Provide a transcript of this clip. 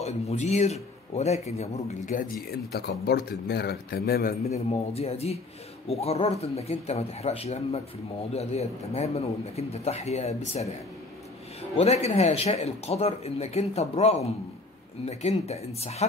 المدير. ولكن يا برج الجدي انت كبرت دماغك تماما من المواضيع دي، وقررت انك انت ما تحرقش دمك في المواضيع دي تماما، وانك انت تحيا بسلام. ولكن هيشاء القدر انك انت برغم انك انت انسحبت.